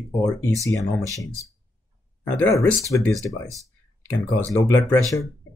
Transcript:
or ECMO machines. Now, there are risks with this device. It can cause low blood pressure.